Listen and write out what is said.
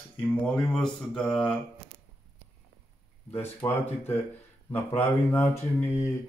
I molim vas da je shvatite na pravi način i